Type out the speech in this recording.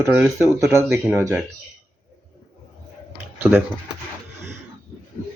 রয়েছে, উত্তরটা দেখে নেওয়া যাক। তো দেখো।